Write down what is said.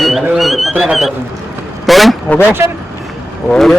അത്രയും cut. Okay.